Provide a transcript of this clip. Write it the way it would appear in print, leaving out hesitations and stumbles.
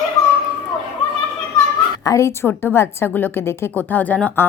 আর এই ছোট্ট বাচ্চাগুলোকে দেখে কোথাও যেন।